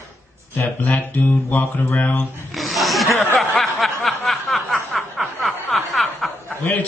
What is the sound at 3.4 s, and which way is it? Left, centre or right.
Snicker, centre.